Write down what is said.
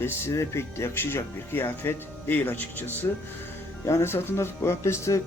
Size pek de yakışacak bir kıyafet değil açıkçası. Yani satında Budapest'te.